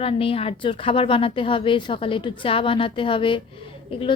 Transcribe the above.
নেই, আটজোর খাবার বানাতে হবে, সকালে একটু চা বানাতে হবে, এগুলো।